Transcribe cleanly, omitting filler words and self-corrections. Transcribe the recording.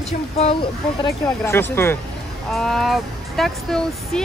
Чем 1,5 килограмма. Что стоит? Так стоил 7.